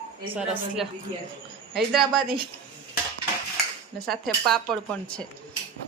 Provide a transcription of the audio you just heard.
સરસ, લ્યો. હૈદરાબાદી ને સાથે પાપડ પણ છે.